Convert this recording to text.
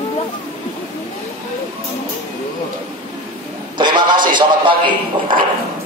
Terima kasih, selamat pagi.